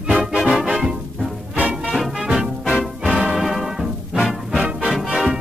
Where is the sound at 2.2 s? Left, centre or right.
Centre.